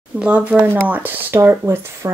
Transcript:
Love or not, start with friends.